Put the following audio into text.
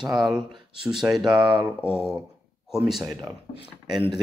Suicidal, or homicidal. And